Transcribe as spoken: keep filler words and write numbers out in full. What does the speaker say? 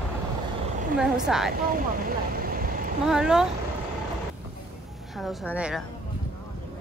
咪好晒。咪係咯，行到上嚟啦。